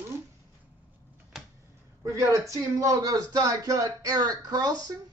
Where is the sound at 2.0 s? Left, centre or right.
Right.